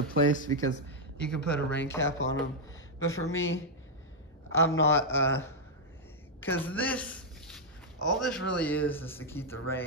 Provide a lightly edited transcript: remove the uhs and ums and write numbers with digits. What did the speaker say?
Place because you can put a rain cap on them. But for me, I'm not, because this, all this really is, is to keep the rain.